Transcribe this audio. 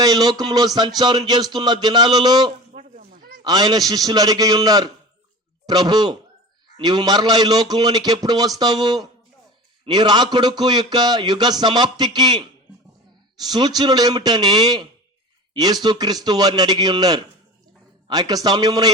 ఈ లోకంలో సంచారం చేస్తున్న దినాలలో ఆయన శిష్యులు అడిగి ఉన్నారు, ప్రభు, నీవు మరలా ఈ లోకంలోనికి ఎప్పుడు వస్తావు? నీ రాకడకు యొక్క యుగ సమాప్తికి సూచనలు ఏమిటని యేసుక్రీస్తు వారిని అడిగి ఉన్నారు. ఆ యొక్క సమయమున.